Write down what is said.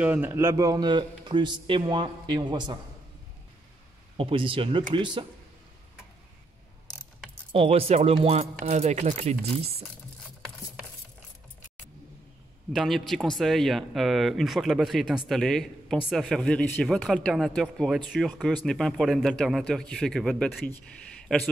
La borne plus et moins et on voit ça. On positionne le plus. On resserre le moins avec la clé de 10. Dernier petit conseil, une fois que la batterie est installée, pensez à faire vérifier votre alternateur pour être sûr que ce n'est pas un problème d'alternateur qui fait que votre batterie elle se